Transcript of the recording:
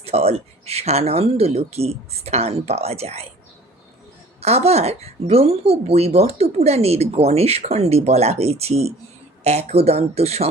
স্থল সানন্দলোকে স্থান পাওয়া যায়। আবার ব্রহ্মবৈবর্ত পুরাণের গণেশ খণ্ডে বলা হয়েছে, একদন্ত।